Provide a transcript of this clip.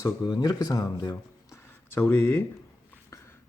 해석은 이렇게 생각하면 돼요. 자, 우리